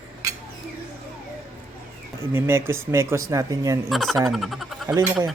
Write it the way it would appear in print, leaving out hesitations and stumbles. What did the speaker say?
Imimekos-mekos natin yan, insan. Haluin mo, kuya.